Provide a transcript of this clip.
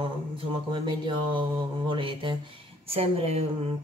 Insomma, come meglio volete, sempre.